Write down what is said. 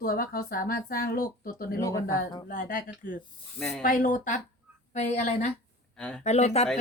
ตัวว่าเขาสามารถสร้างโลกตัวตนในโลกออนไลน์ได้ก็คือ แม่ ไปโลตัสไปอะไรนะ อ่ะ ไปโลตัส ไป